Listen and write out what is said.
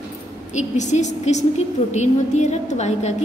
एक विशेष किस्म की प्रोटीन होती है। रक्त वाहिका की।